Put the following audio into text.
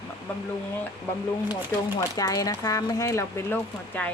บำรุงหัวจงหัวใจนะคะ ไม่ให้เราเป็นโรคหัวใจ